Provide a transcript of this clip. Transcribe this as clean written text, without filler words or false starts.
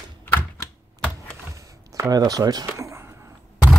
Try this out.